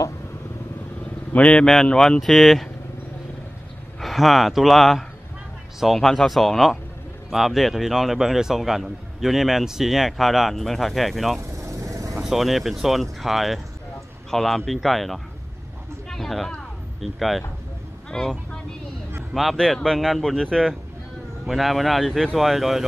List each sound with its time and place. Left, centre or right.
1.3 s a man's voice: centre
1.7 s a man's voice: centre
4.0 s a man's voice: centre
11.5 s vehicle: right
12.2 s a man's voice: centre
18.1 s speech: centre
19.5 s speech: centre
21.5 s a man's voice: centre